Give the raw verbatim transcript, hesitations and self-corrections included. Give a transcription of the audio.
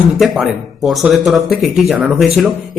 নিতে পারেন। পর্ষদের তরফ থেকে এটি জানানো হয়েছিল।